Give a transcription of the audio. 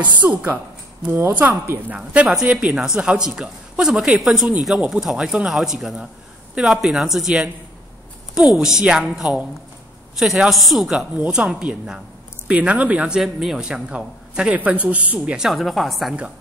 数个膜状扁囊，代表这些扁囊是好几个。为什么可以分出你跟我不同，还分了好几个呢？代表扁囊之间不相通，所以才叫数个膜状扁囊。扁囊跟扁囊之间没有相通，才可以分出数量。像我这边画了3个。